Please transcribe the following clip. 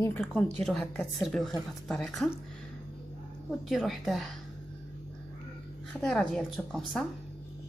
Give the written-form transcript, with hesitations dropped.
يمكن لكم ديروا هكا تسربيو غير بهذه الطريقة وديروا حداه خضيره ديالتو comme ça.